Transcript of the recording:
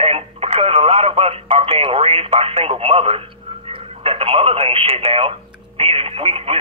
And because a lot of us are being raised by single mothers, that the mothers ain't shit now. We